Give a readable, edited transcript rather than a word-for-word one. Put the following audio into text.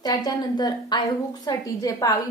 त्याच्यानंतर आयहुकसाठी जे पाव.